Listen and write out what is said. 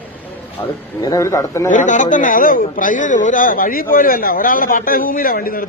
അത് ഇങ്ങനെ ഒരു കടത്തന്നെ. ഒരു കടത്തന്നെ, അത് പ്രൈവറ്റ് ഒരു വഴി പോലും അല്ല, ഒരാളുടെ പട്ടയഭൂമിയിലാണ് വണ്ടി നിർത്തി.